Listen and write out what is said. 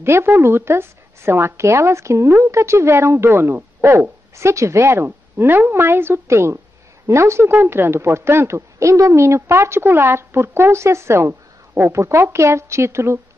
Devolutas são aquelas que nunca tiveram dono, ou, se tiveram, não mais o têm, não se encontrando, portanto, em domínio particular por concessão ou por qualquer título.